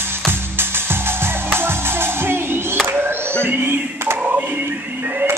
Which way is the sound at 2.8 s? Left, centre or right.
Right.